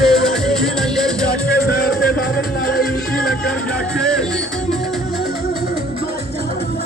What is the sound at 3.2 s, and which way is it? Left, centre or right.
Music, centre.